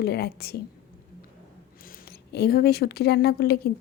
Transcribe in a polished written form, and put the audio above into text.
তুলে রাখছি। এইভাবে শুটকি রান্না করলে কিন্তু।